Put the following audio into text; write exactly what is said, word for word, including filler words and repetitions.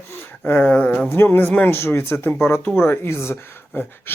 Е, В ньому не зменшується температура із е,